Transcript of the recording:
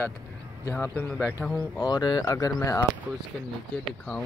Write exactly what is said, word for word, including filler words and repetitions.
जहाँ पे मैं बैठा हूँ। और अगर मैं आपको इसके नीचे दिखाऊँ।